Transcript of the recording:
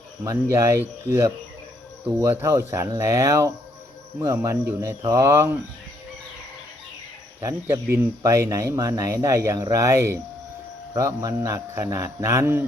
มันใหญ่เกือบตัวเท่าฉันแล้ว เมื่อมันอยู่ในท้อง ฉันจะบินไปไหนมาไหนได้อย่างไร เพราะมันหนักขนาดนั้น